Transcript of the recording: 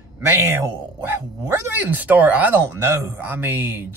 Man, where do I even start? I don't know. I mean,